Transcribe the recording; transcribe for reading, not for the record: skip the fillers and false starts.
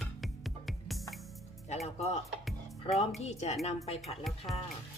แล้วเราก็พร้อมที่จะนำไปผัดแล้วค่ะ